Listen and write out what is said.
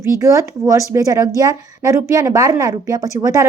વિગત વર્ષ 2011ના રૂપિયા અને 12ના રૂપિયા, પછી વધારે.